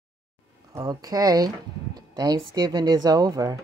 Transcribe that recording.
Okay, Thanksgiving is over.